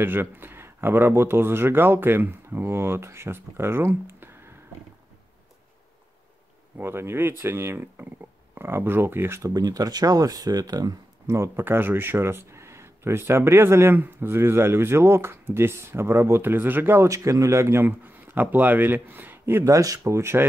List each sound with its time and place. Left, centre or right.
0.0 s speech: right
6.8 s speech: right
9.4 s speech: right
11.2 s speech: right
11.6 s speech: right
17.1 s speech: right
17.8 s a man's voice: right
19.6 s speech: right